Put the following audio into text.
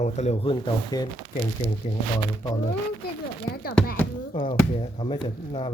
มันจะเร็วขึ้นแต่โอเคเก่งเก่งเก่งต่อต่อเลย จะหมดแล้วต่อไปอันนี้ โอเคทำให้เสร็จหน้า